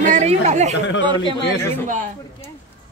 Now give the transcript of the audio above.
Marimba. ¿Por qué marimba? ¿Por qué?